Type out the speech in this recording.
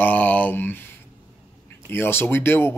So we did what